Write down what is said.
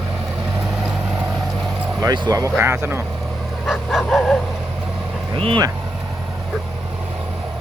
ลอยสัวบ่ขาซะเนาะ ถึงล่ะ